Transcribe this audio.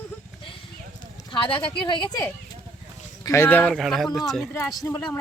খাওয়া দাওয়া কাকির হয়ে গেছে? খাই দিয়ে আমার ঘাড়ে হাত দিচ্ছে। অমিতরা আসেনি বলে আমরা।